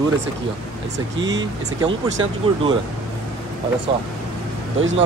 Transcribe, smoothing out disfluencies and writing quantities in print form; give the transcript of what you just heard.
Esse aqui, ó. Esse aqui é 1% de gordura. Olha só. R$ 2,99.